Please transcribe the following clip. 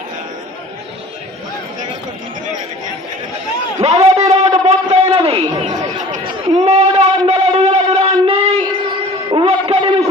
మొదటి రౌండ్ పూర్తయినది. 300 అడుగుల దూరాన్ని 1 నిమిషం.